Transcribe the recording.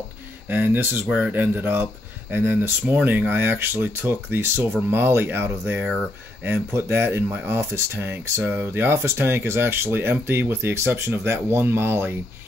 And this is where it ended up. And then this morning I actually took the silver molly out of there and put that in my office tank. So the office tank is actually empty with the exception of that one molly.